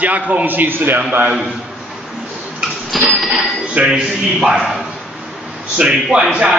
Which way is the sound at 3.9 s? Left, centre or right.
Centre.